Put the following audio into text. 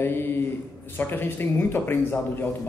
Aí, só que a gente tem muito aprendizado de alto.